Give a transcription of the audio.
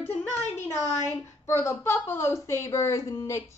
To 99 for the Buffalo Sabres, Nick.